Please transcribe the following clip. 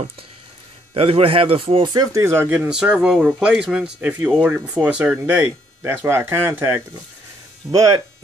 The other people that have the 450s are getting servo replacements if you order it before a certain day. That's why I contacted them. But